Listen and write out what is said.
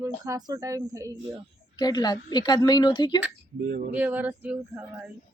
ખાસો ટાઈમ થઈ ગયો. કેટલા, એકાદ મહિનો થઈ ગયો? 2 વર્ષ જેવું થવા આવ્યું.